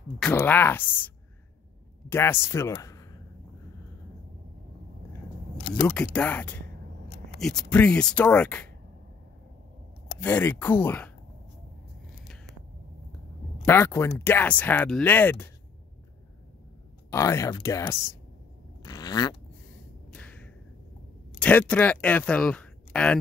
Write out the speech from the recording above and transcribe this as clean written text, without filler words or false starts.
Glass. Gas filler. Look at that. It's prehistoric. Very cool. Back when gas had lead. I have gas. Tetraethyl and